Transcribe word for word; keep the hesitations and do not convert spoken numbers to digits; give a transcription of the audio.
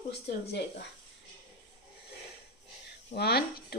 उस तरफ जाएगा। One, two.